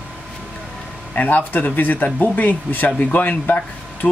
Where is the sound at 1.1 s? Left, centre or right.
Left.